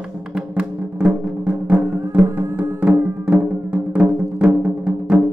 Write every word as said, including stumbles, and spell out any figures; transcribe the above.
(no speech)